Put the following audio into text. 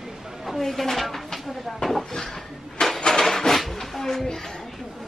We're gonna put it up.